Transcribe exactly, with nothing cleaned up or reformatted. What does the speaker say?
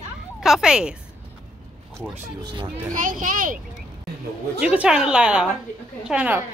Come fast. Of course he was knocked out. Hey, hey. You can turn the light off. Turn it off.